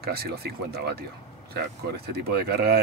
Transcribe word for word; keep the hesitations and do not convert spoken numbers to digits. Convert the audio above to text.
casi los cincuenta vatios. O sea, con este tipo de carga.